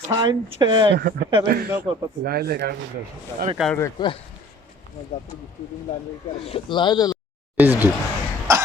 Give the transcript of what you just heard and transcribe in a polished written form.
Fine check. আরে কারণ লাইনে HD.